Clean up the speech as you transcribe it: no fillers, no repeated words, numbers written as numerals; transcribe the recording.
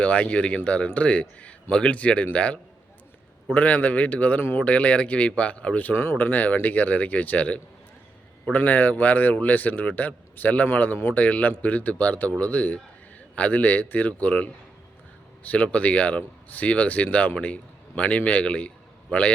வாங்கி வருகின்றார் என்று மகிழ்ச்சி அடைந்தார். உடனே அந்த வீட்டுக்கு வந்தோடனே மூட்டையெல்லாம் இறக்கி வைப்பா அப்படின்னு சொன்னோன்னே உடனே வண்டிக்காரர் இறக்கி வச்சார். உடனே பாரதியார் உள்ளே சென்று விட்டார். செல்லம்மாள் அந்த மூட்டையெல்லாம் பிரித்து பார்த்த பொழுது அதிலே திருக்குறள், சிலப்பதிகாரம், சீவக சிந்தாமணி, மணிமேகலை,